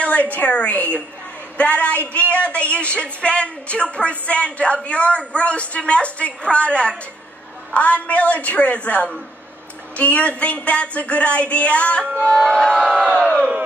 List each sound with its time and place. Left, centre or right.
0.0 s speech: left
12.4 s crowd: centre